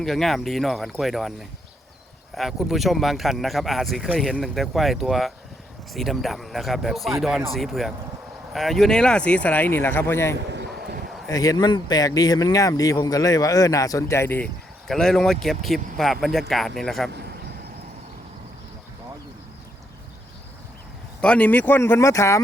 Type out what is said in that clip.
ก็งามดีเนาะคันควายดอนนี่ คุณผู้ชมบางท่านนะครับ อาจสิเคยเห็นตั้งแต่ควายตัวสีดำๆนะครับ แบบสีดอนสีเผือก อยู่ในราศีสไลด์นี่แหละครับพ่อใหญ่ เห็นมันแปลกดีเห็นมันงามดี ผมก็เลยว่าเออน่าสนใจดี ก็เลยลงมาเก็บคลิปภาพบรรยากาศนี่แหละครับ ตอนนี้มีคนเพิ่นมาถาม